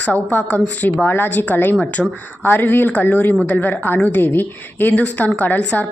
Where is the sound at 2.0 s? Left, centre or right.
Centre.